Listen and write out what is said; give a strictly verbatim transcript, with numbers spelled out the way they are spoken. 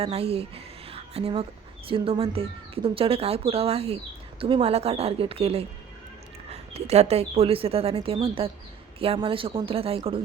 नाही आहे. आणि मग सिंधू म्हणते की तुमच्याकडे काय पुरावा आहे, तुम्ही मला का टार्गेट केलं आहे? तिथे आता एक पोलीस येतात आणि ते म्हणतात की आम्हाला शकुंतला ताईकडून.